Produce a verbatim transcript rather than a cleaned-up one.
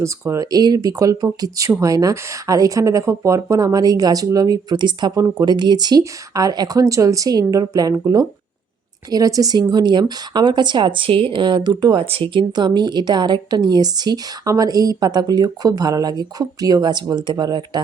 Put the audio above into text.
Use করো, এর বিকল্প কিচ্ছু হয় না। আর এখানে দেখো পরপর আমার এই গাছগুলো আমি প্রতিস্থাপন করে দিয়েছি। আর এখন চলছে ইনডোর প্ল্যান্টগুলো। এটা হচ্ছে সিঙ্গোনিয়াম, আমার কাছে আছে, দুটো আছে, কিন্তু আমি এটা আরেকটা নিয়ে এসেছি। আমার এই পাতাগুলিও খুব ভালো লাগে, খুব প্রিয় গাছ বলতে পারো একটা।